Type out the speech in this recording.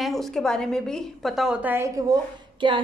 उसके बारे में भी पता होता है कि वो क्या।